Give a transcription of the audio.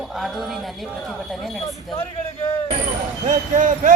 ಆದೂರಿನಲ್ಲಿ ಪ್ರತಿಭಟನೆ ನಡೆಸಿದರು. ಬೇಕೇ.